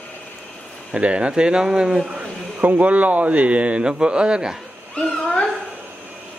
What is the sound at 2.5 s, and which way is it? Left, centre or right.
Speech, right.